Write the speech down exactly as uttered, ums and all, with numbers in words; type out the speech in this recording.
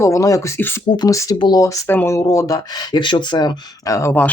Воно якось і в сукупності було з темою рода, якщо це е, ваш.